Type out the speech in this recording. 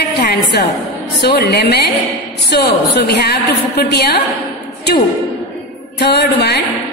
Answer. So lemon, so we have to put here 2. Third one.